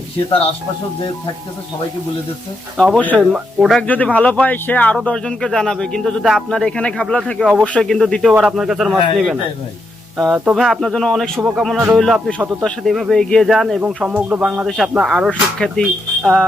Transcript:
সে তার আশপাশেও যে থাকতেছে সবাইকে বলে দিচ্ছে। অবশ্যই প্রোডাক্ট যদি ভালো পায় সে আরো 10 জনকে জানাবে, কিন্তু যদি আপনার এখানে ঘাবলা থাকে অবশ্যই কিন্তু দ্বিতীয়বার আপনার কাছে আর মাছ নেবে না। এটাই ভাই। তো ভাই আপনার জন্য অনেক শুভকামনা রইল, আপনি সততার সাথে এভাবে এগিয়ে যান এবং সমগ্র বাংলাদেশে আপনার আরো সুখ্যাতি।